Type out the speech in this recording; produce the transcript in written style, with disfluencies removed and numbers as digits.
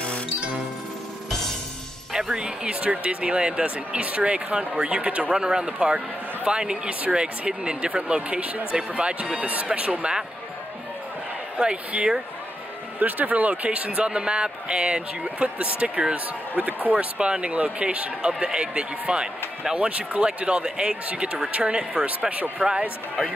Every Easter, Disneyland does an Easter egg hunt where you get to run around the park finding Easter eggs hidden in different locations. They provide you with a special map right here. There's different locations on the map, and you put the stickers with the corresponding location of the egg that you find. Now, once you've collected all the eggs, you get to return it for a special prize. Are you